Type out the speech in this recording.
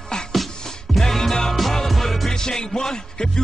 99 problems, but a bitch ain't one. If you